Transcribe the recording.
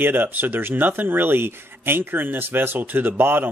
Up, so there's nothing really anchoring this vessel to the bottom.